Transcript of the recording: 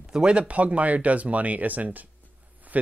The way that Pugmire does money isn't